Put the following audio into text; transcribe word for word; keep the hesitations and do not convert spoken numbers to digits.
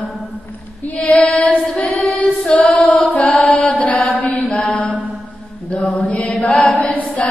Jest wysoka drabina, do nieba.